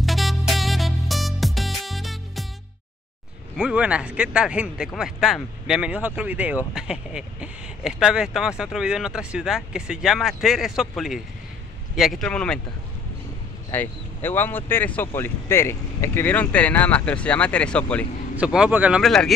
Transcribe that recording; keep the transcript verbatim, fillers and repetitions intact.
Muy buenas, ¿qué tal, gente? ¿Cómo están? Bienvenidos a otro video. Esta vez estamos haciendo otro video en otra ciudad que se llama Teresópolis. Y aquí está el monumento. Ahí. Eu amo Teresópolis, Tere. Escribieron Tere nada más, pero se llama Teresópolis. Supongo porque el nombre es larguísimo.